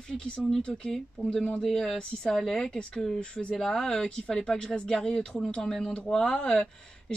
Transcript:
Flics qui sont venus toquer pour me demander si ça allait, qu'est-ce que je faisais là, qu'il fallait pas que je reste garée trop longtemps au même endroit.